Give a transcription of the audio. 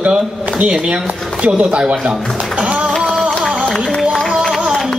歌，你的名叫做台湾人。台湾。